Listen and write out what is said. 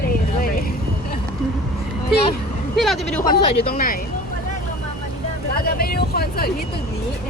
ที่เราจะไปดูคอนเสิร์ตอยู่ตรงไหน เราจะไปดูคอนเสิร์ตที่ตึกนี้